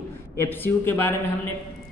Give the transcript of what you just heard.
FCU के बारे में हमने